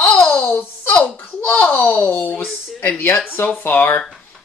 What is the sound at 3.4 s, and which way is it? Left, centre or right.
Speech, left.